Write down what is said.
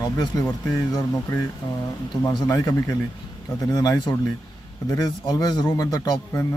Obviously वरती जर नोकरी तू माणसं नाही कमी केली किंवा त्यांनी जर नाही सोडली, तर there is always room at the top when.